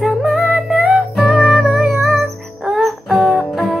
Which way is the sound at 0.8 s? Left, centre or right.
Right.